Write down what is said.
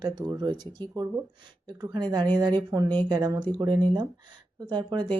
দূর রয়েছে। কী করব, একটুখানি দাঁড়িয়ে দাঁড়িয়ে ফোন নিয়ে কেরামতি করে নিলাম। তো তারপরে।